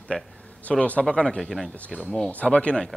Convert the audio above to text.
て、それを裁かなきゃいけないんですけども、裁けないから。